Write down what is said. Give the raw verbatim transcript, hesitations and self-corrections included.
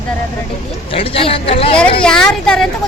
ಅದರಡಿಲಿ ಎರಡು ಜನ ಅಂತಲ್ಲ. ಎರಡು ಯಾರಿದ್ದಾರೆ ಅಂತ.